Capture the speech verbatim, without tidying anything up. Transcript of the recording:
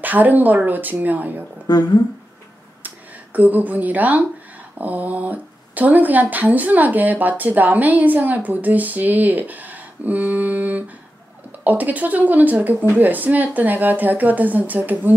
다른 걸로 증명하려고. 음흠. 그 부분이랑 어, 저는 그냥 단순하게 마치 남의 인생을 보듯이 음, 어떻게 초중고는 저렇게 공부 열심히 했던 애가 대학교 같아서는 저렇게 문